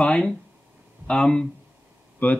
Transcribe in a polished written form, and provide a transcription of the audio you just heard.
Fine, but